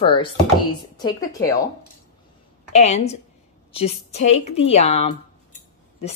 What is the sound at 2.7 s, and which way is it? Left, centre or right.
A woman's voice, left.